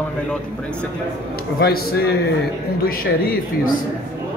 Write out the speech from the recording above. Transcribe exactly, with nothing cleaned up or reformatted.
É melhor aqui para esse aqui. Vai ser um dos xerifes.